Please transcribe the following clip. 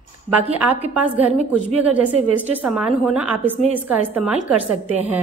बाकी आपके पास घर में कुछ भी अगर जैसे वेस्टेज सामान हो ना, आप इसमें इसका इस्तेमाल कर सकते हैं।